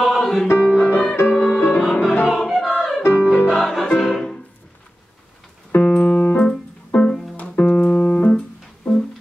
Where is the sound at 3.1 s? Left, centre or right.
Left.